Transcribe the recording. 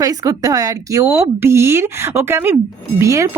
করতে হয় আর কি। ও ভিড়, ওকে আমি বিয়ের।